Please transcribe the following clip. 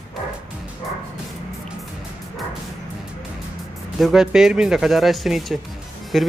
देखो गाइस पैर भी नहीं रखा जा रहा है इससे नीचे, फिर भी।